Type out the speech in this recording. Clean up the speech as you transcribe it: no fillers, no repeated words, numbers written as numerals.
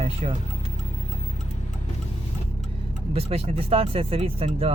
Що безпечна дистанція — це відстань до